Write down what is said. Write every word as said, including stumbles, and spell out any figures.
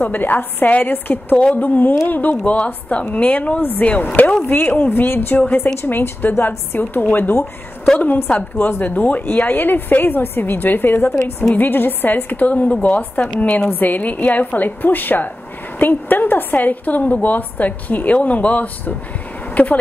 Sobre as séries que todo mundo gosta, menos eu. Eu vi um vídeo recentemente do Eduardo Silto, o Edu, todo mundo sabe que eu gosto do Edu, e aí ele fez esse vídeo, ele fez exatamente esse um vídeo de séries que todo mundo gosta, menos ele, e aí eu falei, puxa, tem tanta série que todo mundo gosta que eu não gosto, que eu falei,